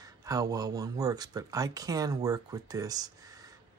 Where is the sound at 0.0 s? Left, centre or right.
Centre.